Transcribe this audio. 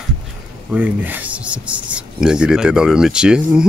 Oui, mais bien qu'il était dans le métier.